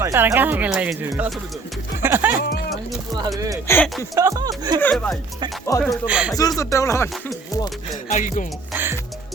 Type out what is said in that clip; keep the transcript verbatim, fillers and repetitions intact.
তারা কাহা খেলা গেছে। জোর জোর টেবলা আর কি কমু।